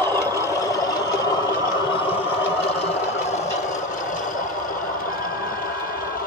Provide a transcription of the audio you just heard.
(no speech)